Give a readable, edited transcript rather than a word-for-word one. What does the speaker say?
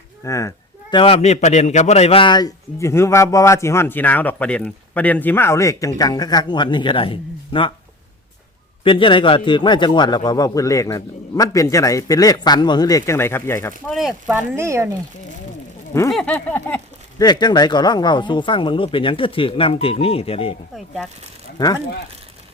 แต่ว่านี่ประเด็นก็บ่ได้ว่าหรือว่าบ่ว่าสิฮ้อนสิหนาวดอกประเด็น ประเด็นสิมาเอาเลขจังๆคักๆงวดนี้ก็ได้เนาะเป็นจังไดก็ถือมาจังหวัดแล้วก็เว้าเพื่อนเลขนะมันเป็นจังไดเป็นเลขฝันบ่หรือเลขจังไดครับใหญ่ครับ บ่เลขฝันนี่อยู่นี่ หึเลขจังไดก็ลองเว้าสู่ฟังเบิ่งดูเป็นหยังคือถือกนำถือกนี่แต่เลข เคยจัก ฮะ มัน